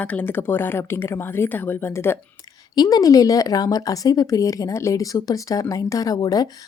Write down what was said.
கலந்துக்க போறாரு அப்படிங்கிற மாதிரி தகவல் வந்தது. இந்த நிலையில ராமர் அசைவ பிரியர் என lady super star நயன்தாராவோட